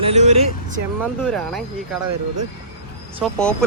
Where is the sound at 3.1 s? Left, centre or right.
Centre.